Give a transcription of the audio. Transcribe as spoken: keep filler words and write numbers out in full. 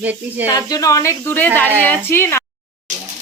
তার জন্য অনেক দূরে দাঁড়িয়ে আছি।